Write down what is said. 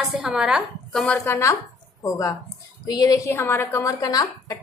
से हमारा कमर का नाप होगा। तो ये देखिए हमारा कमर का नाप।